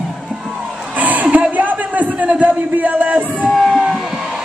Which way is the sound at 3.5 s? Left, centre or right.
Centre.